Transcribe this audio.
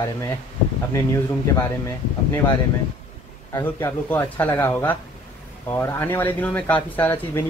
बारे में, अपने न्यूज़ रूम के बारे में, अपने बारे में। I hope कि आप लोग को अच्छा लगा होगा। और आने वाले दिनों में काफ़ी सारा चीज़।